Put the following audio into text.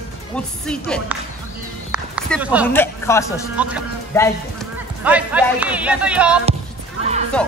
落ち着いてステップを踏んでかわしてほしい。大事です。はい、はい、いいよいいよ。そう。